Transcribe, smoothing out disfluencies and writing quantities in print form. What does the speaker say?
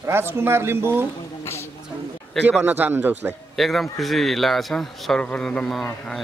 राजकुमार लिम्बू। के भन्न चाहनुहुन्छ उसलाई? एकदम खुसी लागेको छ। सर्वप्रथम त म।